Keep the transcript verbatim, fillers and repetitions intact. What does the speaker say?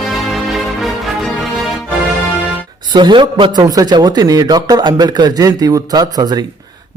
सहयोग पतसंस्थेच्या वतीने डॉक्टर आंबेडकर जयंती उत्साहात साजरी.